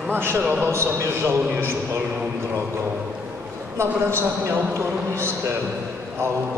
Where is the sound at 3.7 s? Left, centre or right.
Right.